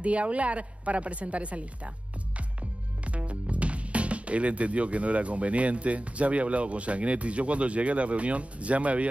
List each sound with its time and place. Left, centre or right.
0.0 s speech: right
3.1 s speech: right